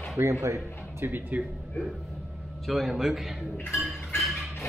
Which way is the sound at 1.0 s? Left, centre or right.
Right.